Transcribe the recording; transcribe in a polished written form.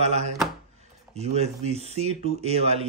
वाला है, USB-C to A वाली।